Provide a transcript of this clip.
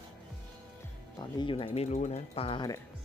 ตอนนี้อยู่ไหนไม่รู้นะปลาเนี่ย